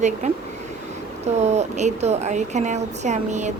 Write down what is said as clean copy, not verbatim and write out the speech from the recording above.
দেখবেন। তো এই তো, আর এখানে হচ্ছে আমি।